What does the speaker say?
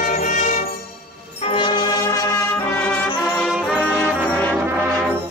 (no speech)